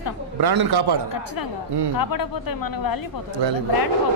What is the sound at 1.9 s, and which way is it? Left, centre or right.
Speech, left.